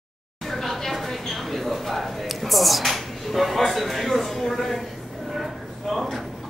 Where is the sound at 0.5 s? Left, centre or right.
Centre.